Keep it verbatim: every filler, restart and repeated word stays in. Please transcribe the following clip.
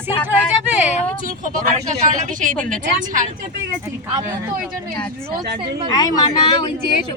Seat হয়ে যাবে। আমি চুল খোপা করে, কারণ আমি সেই দিনকে চুল ছাড় চেপে গেছি। আমিও তো ওই জন্য রোজ। এই মানা, ওই যে।